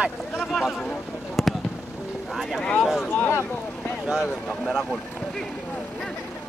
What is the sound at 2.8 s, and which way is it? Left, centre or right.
Speech, centre.